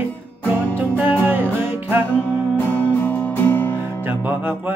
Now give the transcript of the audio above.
โปรดจงได้เอ่ยคำจะบอกว่า